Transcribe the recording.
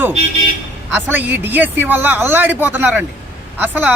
అసలు ఈ డిఎస్సి వల్ల అల్లాడిపోతున్నారండి. అసలు.